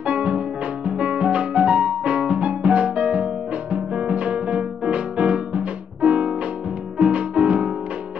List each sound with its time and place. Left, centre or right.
0.0 s music: right